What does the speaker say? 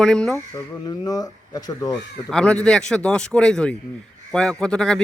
সর্বনিম্ন? সর্বনিম্ন 110। আমরা যদি 110 করেই ধরি, কত টাকা?